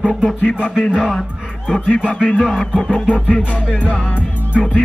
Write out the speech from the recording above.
Don't dirty Babylon, dirty Babylon, go down dirty Babylon, dirty.